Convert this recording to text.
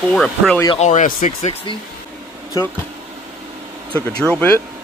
For Aprilia RS660, took a drill bit.